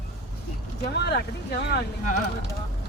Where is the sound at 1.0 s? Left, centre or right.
Left.